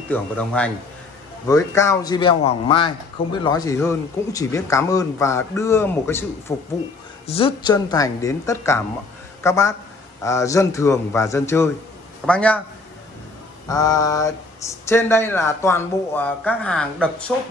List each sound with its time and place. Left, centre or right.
0.1 s speech: centre
13.7 s speech: centre